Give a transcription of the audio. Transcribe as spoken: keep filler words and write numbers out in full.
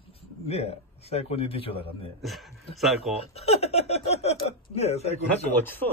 ねえ、最高にでしょだからね。最高。ねえ、最高。なんか落ちそう。